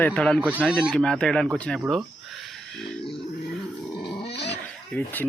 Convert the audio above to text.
ఎత్తడానికి వచ్చినాయి, దీనికి మేత వేయడానికి వచ్చినాయి. ఇప్పుడు ఇవి చిన్న.